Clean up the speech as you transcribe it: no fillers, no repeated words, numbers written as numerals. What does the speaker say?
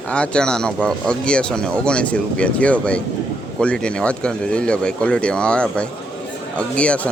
આ ચણાનો ભાવ 1179 રૂપિયા થયો ભાઈ. ક્વોલિટીની વાત કરીએ તો જોઈ લો ભાઈ, ક્વોલિટીમાં આવે ભાઈ 1100.